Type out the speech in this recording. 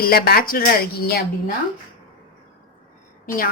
இல்லை பேச்சுலராக இருக்கீங்க அப்படின்னா நீங்கள்.